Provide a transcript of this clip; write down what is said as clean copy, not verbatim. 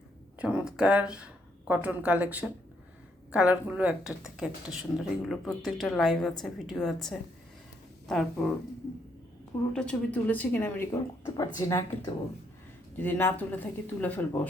চমৎকার cotton collection, কালারগুলো একটার থেকে একটা সুন্দর। এগুলো প্রত্যেকটা লাইভ আছে, ভিডিও আছে। তারপর পুরোটা ছবি তুলেছি কিনা আমি রিকল করতে পারছি না, কিন্তু যদি না তুলে থাকি তুলে ফেলবো।